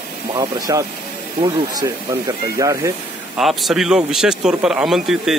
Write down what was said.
महाप्रसाद पूर्ण रूप से बनकर तैयार है। आप सभी लोग विशेष तौर पर आमंत्रित हैं।